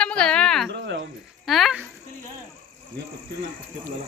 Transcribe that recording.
ನಮ್ಗ. ಹಾ.